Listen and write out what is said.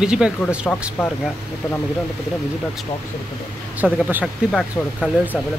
விஜி பேக்கோட ஸ்டாக்ஸ் பாருங்கள். இப்போ நம்மக்கிட்ட வந்து பார்த்தீங்கன்னா விஜி பேக் ஸ்டாக்ஸ் இருக்குது. ஸோ அதுக்கப்புறம் சக்தி பேக்ஸோட கலர்ஸ் அவைலபிள்.